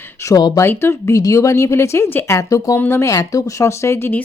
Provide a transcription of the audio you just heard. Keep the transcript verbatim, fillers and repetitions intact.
সবাই তো ভিডিও বানিয়ে ফেলেছে যে এত কম দামে এত সস্তায় জিনিস।